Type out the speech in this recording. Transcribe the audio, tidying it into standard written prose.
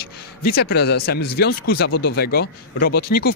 Wiceprezesem Związku Zawodowego Robotników.